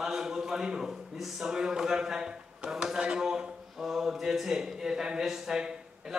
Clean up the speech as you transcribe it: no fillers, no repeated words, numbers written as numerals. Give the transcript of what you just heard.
માલને ગોતવા નીકળો, મીન્સ સમયનો બગાડ થાય, કર્મચારીનો જે છે એ ટાઈમ વેસ્ટ થાય. એટલા.